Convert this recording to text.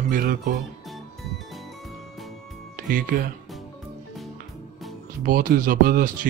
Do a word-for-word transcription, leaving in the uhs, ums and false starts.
Mirror को, ठीक है। बहुत ही ज़बरदस्त चीज़।